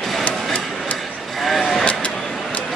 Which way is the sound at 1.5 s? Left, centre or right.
Centre.